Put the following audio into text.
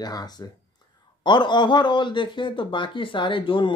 यहाँ से। और ओवरऑल देखें तो बाकी सारे जोन।